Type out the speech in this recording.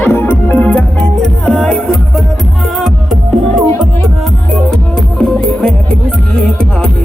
จะได้ใจเพื่อเปิดทางเข้าไปหา แม่ผิวสีไข่